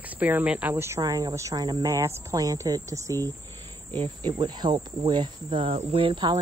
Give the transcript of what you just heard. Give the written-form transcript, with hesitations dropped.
Experiment I was trying to mass plant it to see if it would help with the wind.